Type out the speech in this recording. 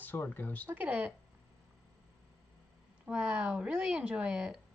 Sword ghost. Look at it. Wow, really enjoy it.